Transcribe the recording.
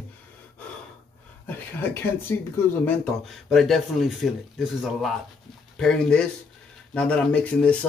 I can't see because of the menthol, but I definitely feel it. This is a lot. Pairing this, now that I'm mixing this